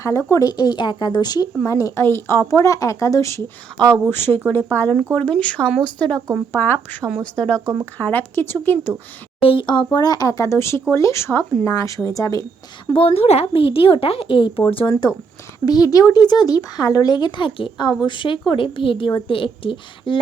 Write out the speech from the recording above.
ভালো করে এই একাদশী মানে এই অপরা একাদশী অবশ্যই করে পালন করবেন। সমস্ত রকম পাপ, সমস্ত রকম খারাপ কিছু কিন্তু এই অপরা একাদশী করলে সব নাশ হয়ে যাবে। বন্ধুরা, ভিডিওটা এই পর্যন্ত। ভিডিওটি যদি ভালো লেগে থাকে অবশ্যই করে ভিডিওতে একটি